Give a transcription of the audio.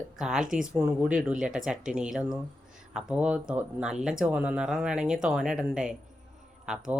കാൽ ടീസ്പൂണും കൂടി ഇടില്ല കേട്ടോ ചട്ടിനിയിലൊന്നും. അപ്പോൾ നല്ല ചുവന്ന നിറം വേണമെങ്കിൽ തോനെ ഇടണ്ടേ. അപ്പോൾ.